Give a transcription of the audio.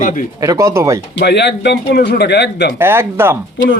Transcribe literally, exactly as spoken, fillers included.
এটা কত ভাই? ভাই একদম পনেরোশো টাকা, একদম। একদম। পনেরো।